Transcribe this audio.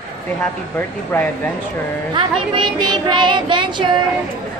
Say happy birthday, Bri Adventure. Happy birthday, Bri Adventure!